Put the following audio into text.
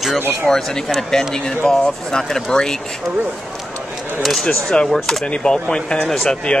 Durable as far as any kind of bending involved. It's not going to break. Oh, really? And this just works with any ballpoint pen? Is that the